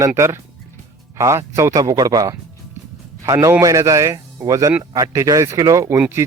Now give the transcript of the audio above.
नंतर हा चौथा बोकड पहा. हा 9 महिन्याचा आहे, वजन 48 किलो, उंची.